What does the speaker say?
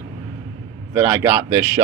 that I got this.